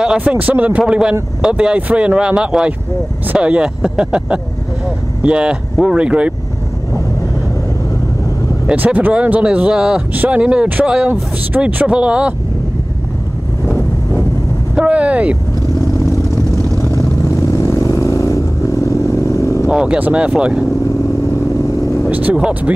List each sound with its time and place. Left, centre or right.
0.0 s speech: centre
8.6 s speech: centre
14.8 s vehicle: centre
16.8 s vehicle: left
19.7 s speech: centre
22.1 s speech: centre